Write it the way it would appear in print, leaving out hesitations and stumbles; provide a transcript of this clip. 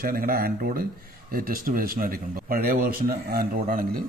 പക്ഷേ നിങ്ങളുടെ Android latest version ആയിരിക്കും. പഴയ വേർഷൻ ആൻഡ്രോയിഡ് ആണെങ്കിൽ.